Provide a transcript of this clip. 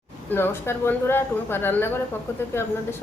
নমস্কার বন্ধুরা, টুম্পার রান্নাঘরের পক্ষ থেকে আপনাদের।